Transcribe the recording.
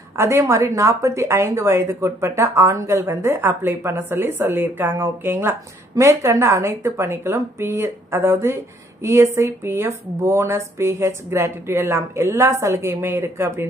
அதே மாதிரி 45 வயதுக்கு உட்பட்ட ஆண்கள் வந்து அப்ளை பண்ண சொல்லியிருக்காங்க. ஓகேங்களா? மேற்கண்ட அனைத்து பணிகளும் அதாவது ESI, PF, bonus, PH, gratuity எல்லாம் எல்லா சலுகையுமே இருக்கு அப்படின்னு.